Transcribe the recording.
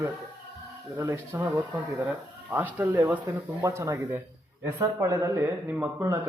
ಇವರೆಲ್ಲ ಎಷ್ಟು ಚೆನ್ನಾಗಿ ಓದ್ಕೊಂತಿದ್ದಾರೆ. ಹಾಸ್ಟೆಲ್ ವ್ಯವಸ್ಥೆನೂ ತುಂಬ ಚೆನ್ನಾಗಿದೆ. SR ಪಾಳ್ಯದಲ್ಲಿ ನಿಮ್ಮ ಮಕ್ಕಳನ್ನ.